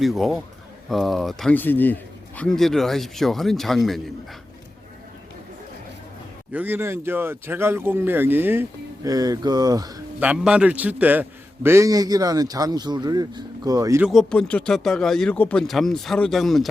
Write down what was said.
그리고 당신이 황제를 하십시오 하는 장면입니다. 여기는 저 제갈공명이 그 남만을 칠 때 맹획이라는 장수를 그 7번 쫓았다가 7번 사로잡는.